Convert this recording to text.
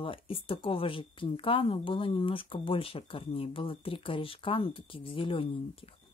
Из такого же пенька, но было немножко больше корней. Было 3 корешка, но таких зелененьких.